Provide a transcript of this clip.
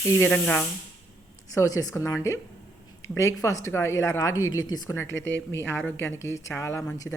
ఈ విధంగా సర్వ్ చేసుకుందామండి. బ్రేక్ఫాస్ట్గా ఇలా రాగి ఇడ్లీ తీసుకున్నట్లయితే మీ ఆరోగ్యానికి చాలా మంచిది.